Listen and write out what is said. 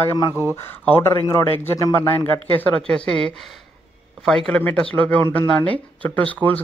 అలాగే మనకు outer ring road exit number 9 Ghatkesar వచ్చేసి 5 కిలోమీటర్స్ లోపే ఉంటుందండి. చుట్టూ స్కూల్స్.